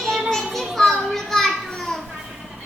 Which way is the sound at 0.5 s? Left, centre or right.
Centre.